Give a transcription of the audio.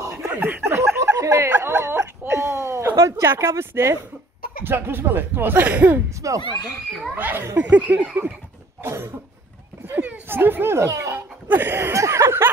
Oh, Jack, have a sniff. Jack, come smell it. Come on, smell it. Smell. Sniff it then.